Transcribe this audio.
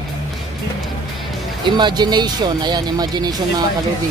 Imagination. Ayan, imagination mga kalodi.